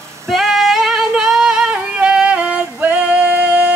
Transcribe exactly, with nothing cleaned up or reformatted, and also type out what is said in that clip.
Banner yet wave.